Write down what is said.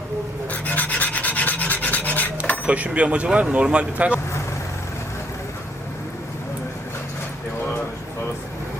Taşın bir amacı var mı? Normal bir taş. Eyvallah kardeşim, sağ olasın.